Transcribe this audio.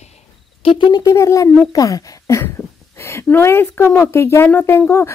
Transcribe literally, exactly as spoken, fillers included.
¿Qué tiene que ver la nuca? No es como que ya no tengo.